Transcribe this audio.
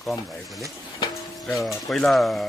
कम भएकोले र पहिला।